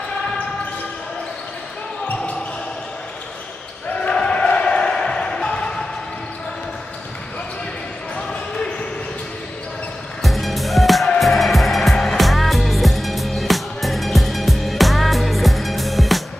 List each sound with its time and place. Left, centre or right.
4.1 s music: centre
8.2 s basketball bounce: centre
10.2 s music: centre